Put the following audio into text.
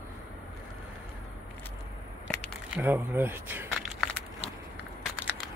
Evo, gledajte.